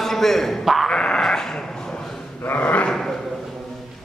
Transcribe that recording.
Síbẹ̀.